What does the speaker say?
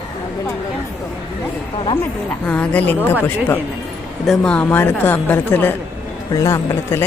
നാഗലിംഗ പുഷ്പം. ഇത് മാമാനത്ത് അമ്പലത്തിൽ ഉള്ള അമ്പലത്തിലെ.